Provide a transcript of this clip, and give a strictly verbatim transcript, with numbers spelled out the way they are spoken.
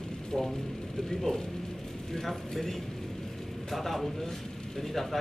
From the people. You have many data owner, many data.